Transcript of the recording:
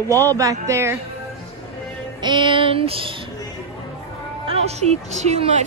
Wall back there, and I don't see too much.